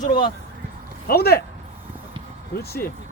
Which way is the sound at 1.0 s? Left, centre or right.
Left.